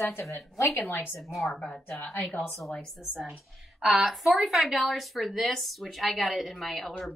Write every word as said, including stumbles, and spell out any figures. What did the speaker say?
Scent of it. Lincoln likes it more, but uh, Ike also likes the scent. Uh, forty-five dollars for this, which I got it in my other